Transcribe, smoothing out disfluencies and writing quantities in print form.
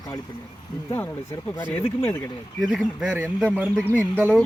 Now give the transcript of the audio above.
காலி பண்ணிடும். இதுதான் அதனுடைய சிறப்பு. வேறு எதுக்குமே இது கிடையாது. எதுக்குமே வேற எந்த மருந்துக்குமே இந்த அளவுக்கு.